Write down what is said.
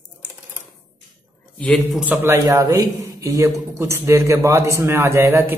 ये input supply आ गई। ये कुछ देर के बाद इसमें आ जाएगा कि।